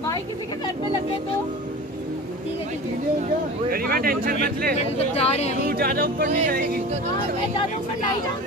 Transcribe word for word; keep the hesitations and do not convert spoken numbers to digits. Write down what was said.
भाई किसी के सर पे लग गए तो ठीक है ठीक है। टेंशन मत ले, सब जा रहे हैं, तू ज्यादा ऊपर नहीं जाएगी। हाँ, मैं ज्यादा ऊपर नहीं जाऊंगी।